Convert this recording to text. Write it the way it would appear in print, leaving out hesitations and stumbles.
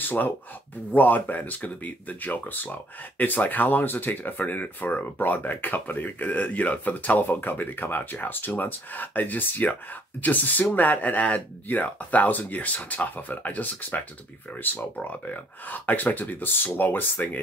Slow. Broadband is going to be the joke of slow. It's like, how long does it take for a broadband company, for the telephone company to come out to your house? 2 months? I just, just assume that and add, 1,000 years on top of it. I just expect it to be very slow broadband. I expect it to be the slowest thing.